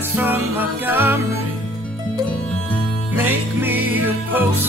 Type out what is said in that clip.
From Montgomery, make me a post.